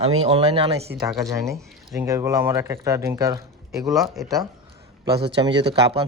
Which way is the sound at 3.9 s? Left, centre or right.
Centre.